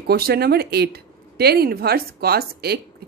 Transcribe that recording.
Question number 8, tan inverse cos x।